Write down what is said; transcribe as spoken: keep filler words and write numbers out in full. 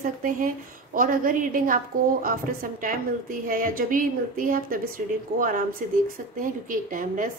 सकते हैं। और अगर रीडिंग आपको after some time मिलती है या जब भी मिलती है, आप तब इस रीडिंग को आराम से देख सकते हैं, क्योंकि एक टाइमलेस।